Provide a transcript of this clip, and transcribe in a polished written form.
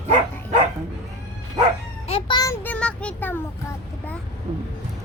Eh, paano di makita mo ka, diba? Mm.